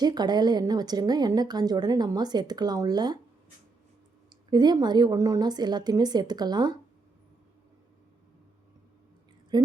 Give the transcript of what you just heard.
கடாயில் எண்ணெய் வச்சுருங்க. எண்ணெய் காஞ்ச உடனே நம்ம சேர்த்துக்கலாம் உள்ள. இதே மாதிரி ஒன்று ஒன்றா எல்லாத்தையுமே சேர்த்துக்கலாம்.